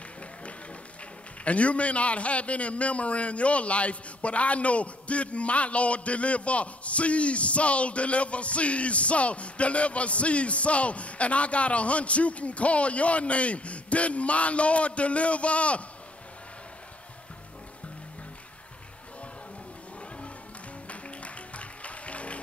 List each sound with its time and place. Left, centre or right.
1.4 s a man's voice: left
20.9 s music: left